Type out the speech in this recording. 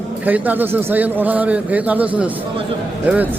Kayıtlardasın Sayın Orhan abi, kayıtlardasınız. Evet.